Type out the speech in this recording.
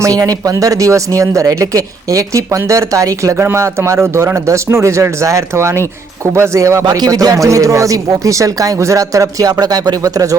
મહિનાની 15 દિવસની અંદર, એટલે કે 1થી 15 તારીખ લગનમાં તમારું ધોરણ 10નું રિઝલ્ટ જાહેર થવાની ખૂબ જ એવા બાકી વિદ્યાર્થી મિત્રો, ઓફિશિયલ કાંઈ ગુજરાત તરફથી આપણે કાંઈ પરિપત્ર.